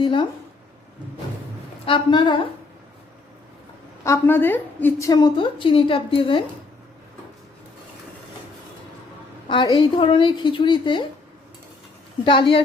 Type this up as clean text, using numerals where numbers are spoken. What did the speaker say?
দিলাম। আপনারা আপনাদের ইচ্ছে মতো চিনিটা দেবেন। আর এই ধরনের খিচুড়িতে ডালিয়া।